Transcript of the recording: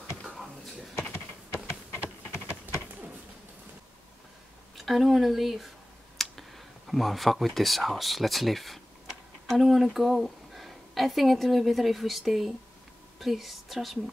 Come on, let's leave. I don't want to leave. Come on, fuck with this house. Let's leave. I don't want to go. I think it will be better if we stay. Please, trust me.